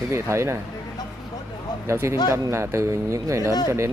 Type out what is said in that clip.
Quý vị thấy là giáo sĩ Thanh Tâm là từ những người lớn cho đến.